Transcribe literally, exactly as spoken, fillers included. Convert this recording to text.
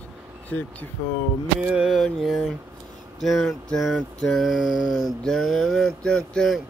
sixty-four million. Dun, dun, dun, dun, dun, dun, dun.